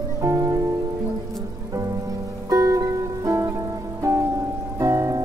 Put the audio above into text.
(no speech)